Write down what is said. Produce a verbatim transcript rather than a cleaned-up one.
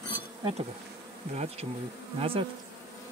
Eto ga, vratit ćemo ju nazad.